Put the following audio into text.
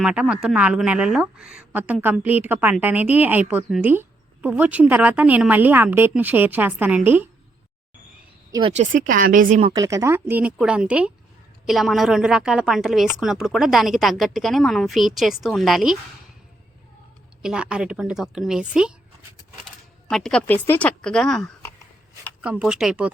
అనమాట. మొత్తం 4 నెలల్లో మొత్తం కంప్లీట్గా పంట అనేది అయిపోతుంది. పువ్వు వచ్చిన తర్వాత నేను మళ్ళీ అప్డేట్ని షేర్ చేస్తానండి. ఇవి వచ్చేసి క్యాబేజీ మొక్కలు కదా, దీనికి కూడా అంతే. ఇలా మనం 2 రకాల పంటలు వేసుకున్నప్పుడు కూడా దానికి తగ్గట్టుగానే మనం ఫీడ్ చేస్తూ ఉండాలి. ఇలా అరటిపండు తొక్కను వేసి మట్టి కప్పేస్తే చక్కగా కంపోస్ట్ అయిపోతుంది.